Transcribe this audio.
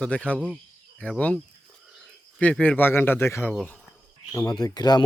দেখাবো এবং পেঁপের বাগানটা দেখাবো। আমাদের গ্রাম।